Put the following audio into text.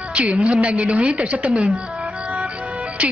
Chuyện hôm nay ngươi nói ta rất cảm ơn.